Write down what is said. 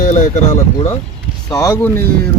వేల ఎకరాలకు కూడా సాగునీరు.